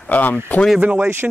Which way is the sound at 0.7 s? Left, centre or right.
Right.